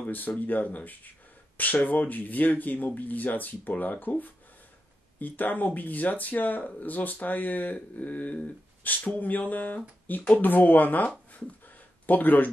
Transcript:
Solidarność przewodzi wielkiej mobilizacji Polaków i ta mobilizacja zostaje stłumiona i odwołana pod groźbą.